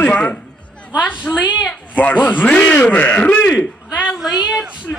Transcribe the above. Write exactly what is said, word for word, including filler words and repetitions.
Важливе. Важливе. Три. Величне.